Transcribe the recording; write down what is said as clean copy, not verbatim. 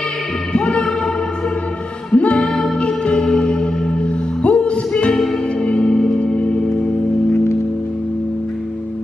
По дорозі нам іти у світ.